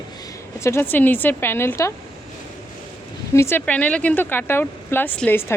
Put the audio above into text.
এটা হচ্ছে নিচের প্যানেলটা, নিচের প্যানেলে কিন্তু cut out plus less থাকবে।